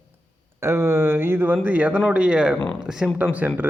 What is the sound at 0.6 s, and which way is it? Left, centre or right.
Speech, right.